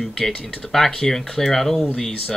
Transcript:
Get into the back here and clear out all these